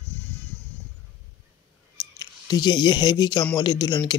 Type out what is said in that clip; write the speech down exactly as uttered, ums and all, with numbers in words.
ठीक है, ये हैवी काम वाले दुल्हन के।